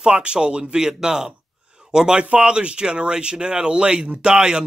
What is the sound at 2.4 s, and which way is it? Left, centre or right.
Speech, right.